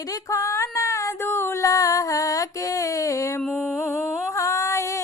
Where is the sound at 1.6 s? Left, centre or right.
Left.